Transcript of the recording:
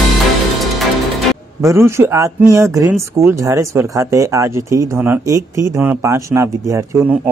ભરૂચ આત્મીય green school Zadeshwar ખાતે આજથી ધોરણ 1થી ધોરણ 5ના વિદ્યાર્થીઓનું.